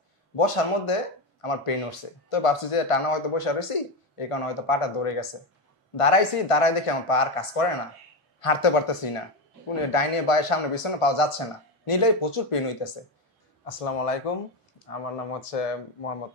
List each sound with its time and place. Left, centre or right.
1.4 s speech: left
13.7 s speech: left